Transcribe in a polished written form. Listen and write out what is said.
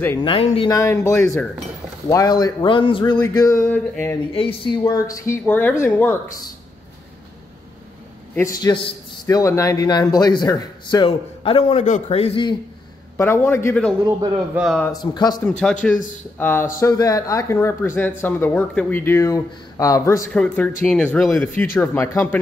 A 99 Blazer. While it runs really good and the AC works, heat works, everything works, it's just still a 99 Blazer. So I don't want to go crazy, but I want to give it a little bit of some custom touches so that I can represent some of the work that we do. VersaCoat 13 is really the future of my company.